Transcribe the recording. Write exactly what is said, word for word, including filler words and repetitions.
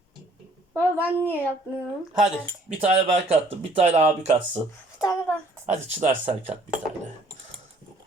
Baba, ben niye yapmıyorum? Hadi bir tane ben kattım. Bir tane abi katsın. Bir tane ben. Hadi Çınar, sen kat bir tane.